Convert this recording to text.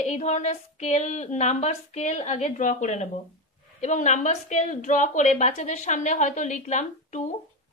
এই ধরনের scale, number scale আগে ড্র করে নেব এবং number scale draw করে বাচ্চাদের সামনে হয়তো লিখলাম 2।